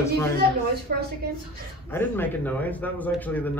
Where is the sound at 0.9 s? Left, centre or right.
Right.